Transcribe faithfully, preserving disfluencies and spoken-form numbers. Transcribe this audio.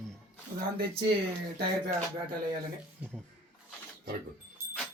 దాన్ని తెచ్చి టైర్ బేటాలు వేయాలని. కరెక్ట్.